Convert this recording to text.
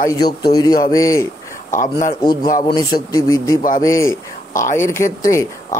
যোগ তৈরি হবে। আপনার উদ্ভাবনী শক্তি বৃদ্ধি পাবে। আয়ের ক্ষেত্রে।